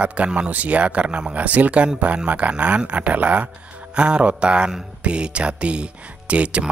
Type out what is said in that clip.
Manusia karena menghasilkan bahan makanan adalah A. Rotan, B. Jati, C.